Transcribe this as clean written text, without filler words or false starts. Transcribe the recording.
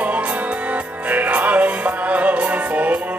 And I'm bound for